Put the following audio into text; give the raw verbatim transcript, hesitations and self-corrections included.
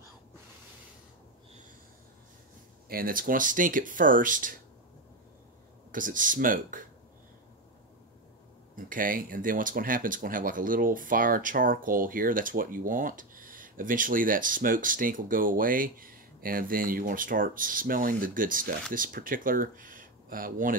And it's gonna stink at first 'cause it's smoke. Okay, and then what's gonna happen is it's gonna have like a little fire charcoal here. That's what you want. Eventually that smoke stink will go away, and then you're gonna start smelling the good stuff. This particular, uh, one